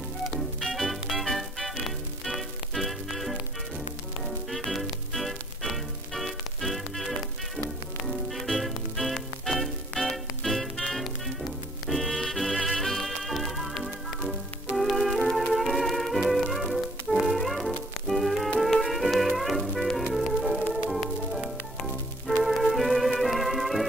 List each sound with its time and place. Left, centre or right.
0.6 s music: centre
4.5 s music: centre
14.8 s music: centre
22.4 s music: centre